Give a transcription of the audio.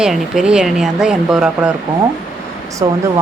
இளநீ, பெரிய இளநியாக இருந்தால் 80 ரூபா கூட இருக்கும். ஸோ வந்து.